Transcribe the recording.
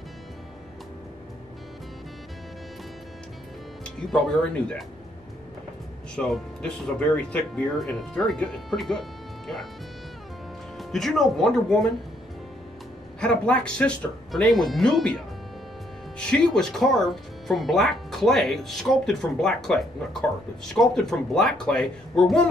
You probably already knew that. So this is a very thick beer, and it's very good. It's pretty good. Yeah. Did you know Wonder Woman had a black sister? Her name was Nubia. She was carved from black clay, sculpted from black clay, not carved, but sculpted from black clay, where woman